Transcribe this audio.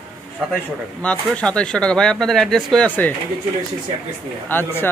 2700 টাকা। মাত্র 2700 টাকা। ভাই, আপনাদের অ্যাড্রেস কই আছে? এই যে চলে এসেছি অ্যাড্রেস নিয়ে। আচ্ছা।